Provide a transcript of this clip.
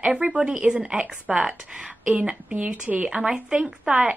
Everybody is an expert in beauty, and I think that